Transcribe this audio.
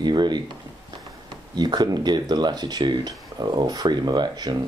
You couldn't give the latitude or freedom of action.